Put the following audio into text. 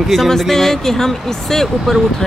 समझते हैं कि हम इससे ऊपर उठ रहे।